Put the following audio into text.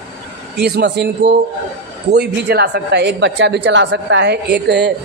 इस मशीन को कोई भी चला सकता है, एक बच्चा भी चला सकता है, एक।